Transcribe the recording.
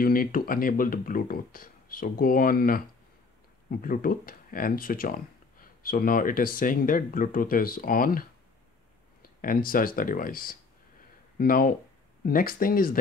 You need to enable the Bluetooth. So go on Bluetooth and switch on. So now it is saying that Bluetooth is on, and search the device. Now next thing is the